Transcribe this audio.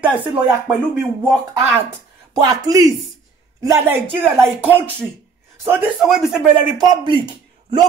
Times say lawyer Pelumi work hard, but at least na Nigeria na a country. So this one wey be say Benin Republic no.